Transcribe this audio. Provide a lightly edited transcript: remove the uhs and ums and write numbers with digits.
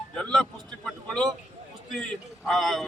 ಎಲ್ಲ ಕುಸ್ತಿಪಟುಗಳು ಕುಸ್ತಿ.